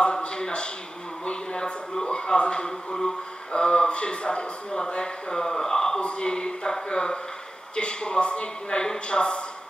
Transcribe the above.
Protože mojí generace budou odcházet do důchodu v 68 letech a později, tak těžko vlastně najdou čas.